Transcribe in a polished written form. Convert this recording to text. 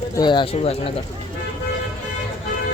તો આ સુભાષનગર.